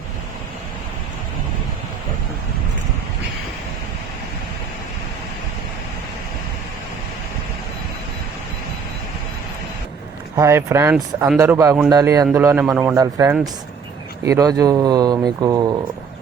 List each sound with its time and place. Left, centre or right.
10.3 s a man's voice: centre